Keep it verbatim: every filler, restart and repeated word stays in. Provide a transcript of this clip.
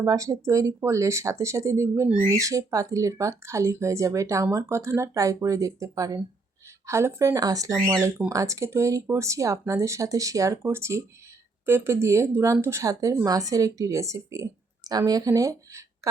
বাসায় তৈরি করলে সাথে সাথে দেখবেন মিনিশে পাতিলের পাত খালি হয়ে যাবে। এটা আমার কথা না, ট্রাই করে দেখতে পারেন। হ্যালো ফ্রেন্ড, আসসালামু আলাইকুম। আজকে তৈরি করছি, আপনাদের সাথে শেয়ার করছি পেঁপে দিয়ে দুরান্ত স্বাদের মাছের একটি রেসিপি। আমি এখানে।